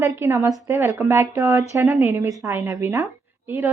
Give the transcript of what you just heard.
అందరికీ నమస్తే. Welcome back to our channel. నేను మీ సాయి నవీన. ఈరోజు